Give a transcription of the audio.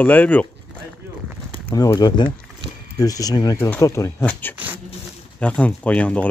Ayb yo'q. Hamma yo'q joyida. Yurish turishini bilan ko'rib tortavering. Ha, yaqin qolgan, xudo.